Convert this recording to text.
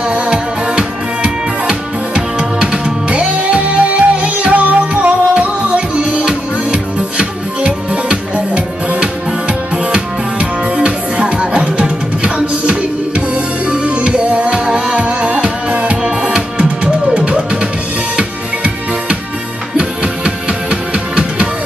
내 영혼이 함께한 사람, 내 사랑은 당신뿐이야.